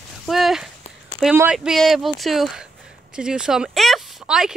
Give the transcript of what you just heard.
We might be able to do some if I can.